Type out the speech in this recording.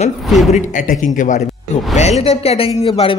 Favourite attacking के बारे में। तो पहले टाइप के अटैकिंग के बारे में।